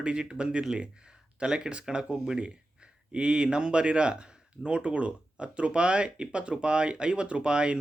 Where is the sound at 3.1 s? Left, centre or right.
Right.